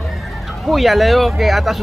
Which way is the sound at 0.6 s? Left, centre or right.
Centre.